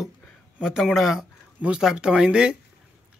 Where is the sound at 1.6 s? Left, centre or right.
Centre.